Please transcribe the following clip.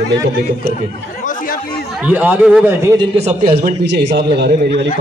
Makeup wake up करके। ये आगे वो बैठी है जिनके सबके हस्बैंड पीछे हिसाब लगा रहे हैं, मेरी वाली।